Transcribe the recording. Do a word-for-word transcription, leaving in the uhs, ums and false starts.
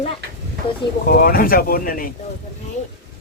ตัวสี ขอน้ำสะพุนอันนี้ โดยเพิ่นให้